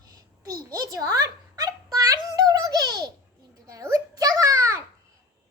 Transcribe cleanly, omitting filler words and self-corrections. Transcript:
পিলে জ্বর আর পাণ্ডু রোগে কিন্তু তার উচ্চঘর।